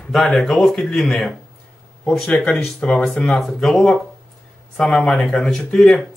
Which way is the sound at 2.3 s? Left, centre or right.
Centre.